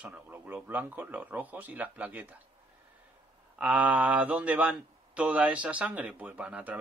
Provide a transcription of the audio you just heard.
Son los glóbulos blancos, los rojos y las plaquetas. ¿A dónde van toda esa sangre? Pues van a través